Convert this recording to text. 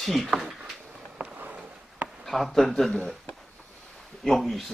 企图，他真正的用意是。